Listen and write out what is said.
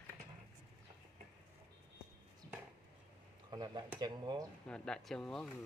គ្រាន់តែដាក់ចឹងមក ដាក់ចឹងមក។